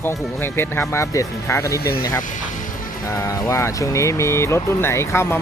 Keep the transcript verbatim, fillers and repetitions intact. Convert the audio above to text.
คลองขุงกำแพงเพชรนะครับมาอัปเดตสินค้ากันนิดนึงนะครับ ว่าช่วงนี้มีรถรุ่นไหนเข้ามา